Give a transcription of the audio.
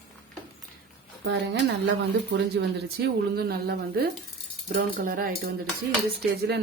பாருங்க, நல்லா வந்து பொரிஞ்சு வந்துடுச்சு. உளுந்து நல்லா வந்து ப்ரௌன் கலராக ஆயிட்டு வந்துடுச்சு. இந்த ஸ்டேஜில்.